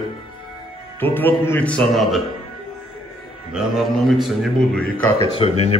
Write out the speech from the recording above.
Тут вот мыться надо. Я, наверное, мыться не буду и какать сегодня не